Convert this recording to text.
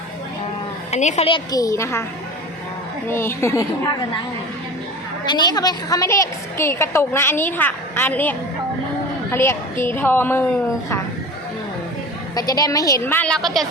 อันนี้เขาเรียกกี่นะคะ นี่ อันนี้เขาไม่เรียกกี่กระตุกนะ อันนี้ค่ะ อันนี้เขาเรียกกี่ทอมือค่ะ ก็จะได้มาเห็นบ้านเราก็จะ